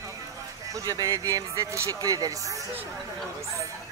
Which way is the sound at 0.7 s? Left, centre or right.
Right.